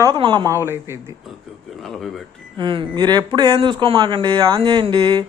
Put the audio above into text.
తర్వాత మళ్ళీ మామూలు అయిపోయింది. ఓకే ఓకే, 40 పెట్టండి. మీరు ఎప్పుడు ఏం చూసుకోమాకండి, ఆన్ చేయండి.